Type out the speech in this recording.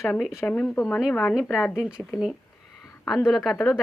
క్షమింపుమని వాని ప్రార్థించితిని. అందులకతడు.